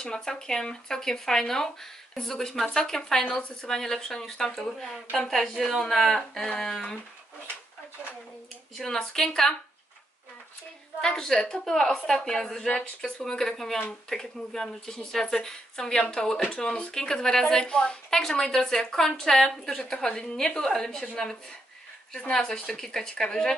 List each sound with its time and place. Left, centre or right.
0.0 s a woman's voice: centre
8.7 s a woman's voice: centre
11.0 s a woman's voice: centre
11.6 s a woman's voice: centre
12.6 s speech: left
13.3 s a woman's voice: centre
19.8 s a woman's voice: left
22.4 s a woman's voice: centre